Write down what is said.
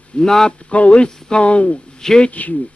Nad kołyską dzieci.